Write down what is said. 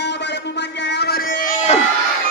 Bali mumanja ya bali.